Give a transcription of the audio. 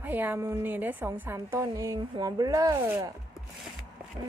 พญามูลนี่ได้สองสามต้นเองหัวเบ้อเร่อ